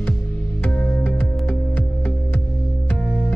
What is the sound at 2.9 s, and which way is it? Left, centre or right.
Music, left.